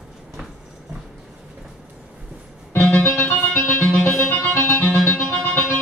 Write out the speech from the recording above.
(no speech)